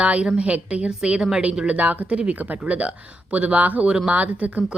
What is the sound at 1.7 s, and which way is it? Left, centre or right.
A woman's voice, right.